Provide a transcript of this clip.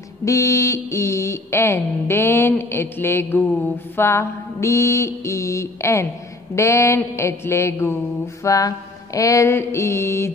DEN, den એટલે ગુફા. DEN, ડેન એટલે ગુફા. LE.